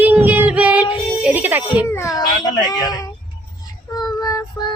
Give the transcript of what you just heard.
Jingle bell, এদিকে তাকিয়ে।